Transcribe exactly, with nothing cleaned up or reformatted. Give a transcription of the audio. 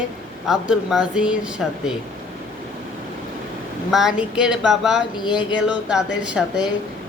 আব্দুল মাঝির সাথে। মানিকের বাবা নিয়ে গেল তাদের সাথে।